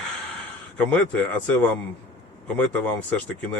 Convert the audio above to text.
Комети, а це вам комета вам все ж таки не.